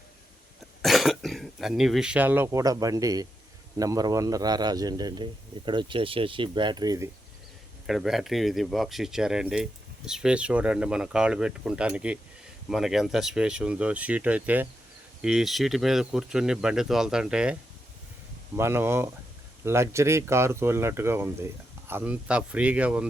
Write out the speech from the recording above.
అన్ని విషయాల్లో కూడా బండి నెంబర్ 1 రారాజండి అండి. ఇక్కడ వచ్చేసేసి బ్యాటరీ ఇది, ఇక్కడ బ్యాటరీ ఇది బాక్స్ ఇచ్చారండి. స్పేస్ చూడండి, మనం కాళ్ళు పెట్టుకుంటానికి మనకి ఎంత స్పేస్ ఉందో. సీట్ అయితే ఈ సీటు మీద కూర్చుని బండి తోలుతుంటే మనం లగ్జరీ కారు తోలినట్టుగా ఉంది, అంత ఫ్రీగా ఉంది.